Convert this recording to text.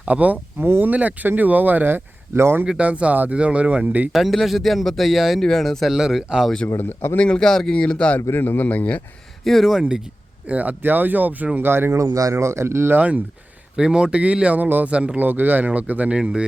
അപ്പോൾ 3 ലക്ഷം രൂപ വരെ ലോൺ കിട്ടാൻ സാധ്യതയുള്ളൊരു വണ്ടി 2,85,000 രൂപയാണ് സെല്ലർ ആവശ്യപ്പെടുന്നത്. അപ്പോൾ നിങ്ങൾക്ക് ആർക്കെങ്കിലും താല്പര്യം ഉണ്ടെന്നുണ്ടെങ്കിൽ ഈ ഒരു വണ്ടിക്ക് അത്യാവശ്യം ഓപ്ഷനും കാര്യങ്ങളും എല്ലാം ഉണ്ട്. റിമോട്ട് കീ ഇല്ല എന്നുള്ളത് സെൻട്രൽ ലോക്ക് കാര്യങ്ങളൊക്കെ തന്നെ ഉണ്ട്.